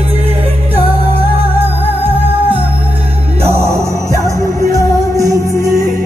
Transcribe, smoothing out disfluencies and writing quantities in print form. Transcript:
잊을까? 너 잡으면 잊을까?